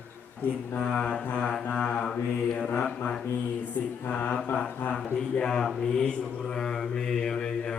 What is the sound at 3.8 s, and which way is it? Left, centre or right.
Mantra, left.